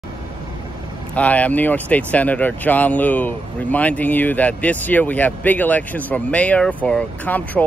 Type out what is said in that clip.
Hi, I'm New York State Senator John Liu, reminding you that this year we have big elections for mayor, for comptroller.